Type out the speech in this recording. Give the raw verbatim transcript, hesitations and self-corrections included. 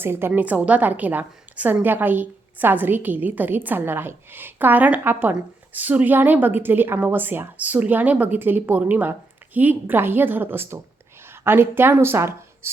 असेल त्यांनी चौदा तारखेला संध्याकाळी साजरी केली तरी चालणार आहे. कारण आपण सूर्याने बघितलेली अमावस्या, सूर्याने बघितलेली पौर्णिमा ही ग्राह्य धरत असतो आणि त्यानुसार.